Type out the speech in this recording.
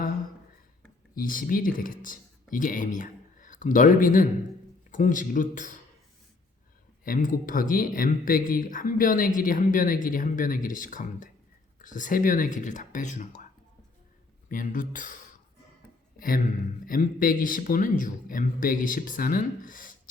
21이 되겠지. 이게 m이야. 그럼 넓이는 공식 루트 m 곱하기 m 빼기 한 변의 길이 한 변의 길이 한 변의 길이씩 하면 돼. 그래서 세 변의 길이를 다 빼주는 거야. 그러면 루트 m, m 빼기 15는 6, m 빼기 14는